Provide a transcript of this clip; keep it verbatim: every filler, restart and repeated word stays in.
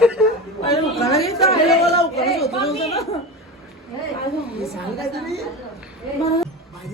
अरे उखाणा घ्यायचा आहे मला, उखाणा शोधून होता ना. सांग काहीतरी.